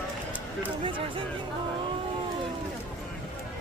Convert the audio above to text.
너무 잘생긴 거.